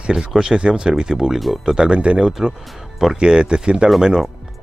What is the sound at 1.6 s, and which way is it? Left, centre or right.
Speech, centre.